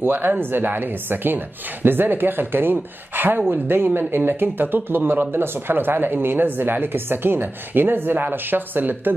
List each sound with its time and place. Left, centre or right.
0.0 s a woman's voice: right